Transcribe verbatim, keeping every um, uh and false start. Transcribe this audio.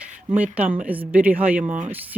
Ми там зберігаємо.